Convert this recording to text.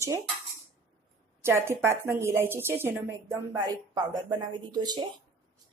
છે. 4થી 5 નંગ ઇલાયચી છે, જેનો મેં એકદમ બારીક પાવડર બનાવી દીધો છે.